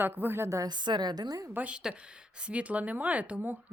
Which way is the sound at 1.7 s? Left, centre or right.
Centre.